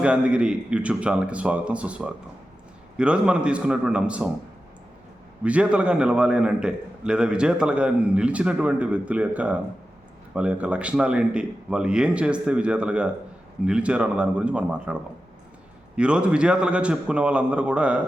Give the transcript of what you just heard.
Gandhigiri YouTube ఛానల్కి స్వాగతం, సుస్వాగతం. ఈరోజు మనం తీసుకున్నటువంటి అంశం విజేతలుగా నిలవాలి అని అంటే, లేదా విజేతలుగా నిలిచినటువంటి వ్యక్తుల యొక్క వాళ్ళ యొక్క లక్షణాలు ఏంటి, వాళ్ళు ఏం చేస్తే విజేతలుగా నిలిచారు అన్న దాని గురించి మనం మాట్లాడదాం. ఈరోజు విజేతలుగా చెప్పుకునే వాళ్ళందరూ కూడా